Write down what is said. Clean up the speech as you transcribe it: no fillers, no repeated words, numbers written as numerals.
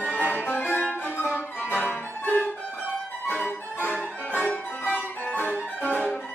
(no speech)